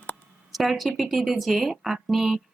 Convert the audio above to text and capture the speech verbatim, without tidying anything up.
Chat জিপিটিতে যে আপনি।